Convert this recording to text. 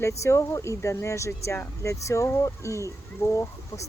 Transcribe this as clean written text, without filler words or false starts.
Для цього і дане життя, для цього і Бог.